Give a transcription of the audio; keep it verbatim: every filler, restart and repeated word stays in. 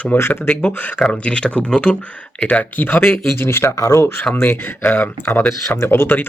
সময়ের সাথে দেখব, কারণ জিনিসটা খুব নতুন। এটা কিভাবে এই জিনিসটা আরও সামনে আমাদের সামনে অবতারিত।